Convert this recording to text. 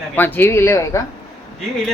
પણ જીવી લેવાય કા? જીવી.